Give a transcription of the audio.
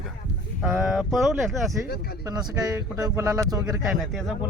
पळवले असे, पण असं काही कुठं गुलालाचं वगैरे काय नाही त्याचा.